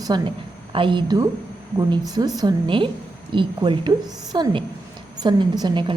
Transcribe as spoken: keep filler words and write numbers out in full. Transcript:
ಸೊನ್ನೆ. ಐದು ಗುಣಿಸು ಸೊನ್ನೆ ಈಕ್ವಲ್ ಟು ಸೊನ್ನೆ. ಸೊನ್ನೆಯಿಂದ ಸೊನ್ನೆ.